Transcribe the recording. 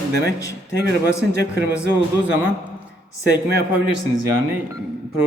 Demek tekrar basınca kırmızı olduğu zaman sekme yapabilirsiniz yani.